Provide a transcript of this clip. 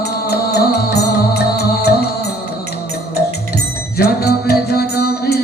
জনমে জনমে।